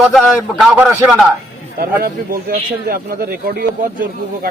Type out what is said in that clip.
গাঁওঘরের সীমানা। তার মানে আপনি বলতে চাচ্ছেন যে আপনাদের রেকর্ডীয় পথ জোরপূর্বক।